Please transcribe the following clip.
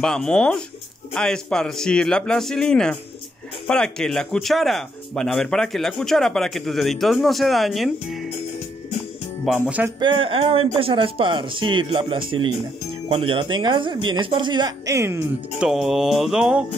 Vamos a esparcir la plastilina. ¿Para qué la cuchara? Van a ver para qué la cuchara, para que tus deditos no se dañen. Vamos a empezar a esparcir la plastilina. Cuando ya la tengas bien esparcida en todo.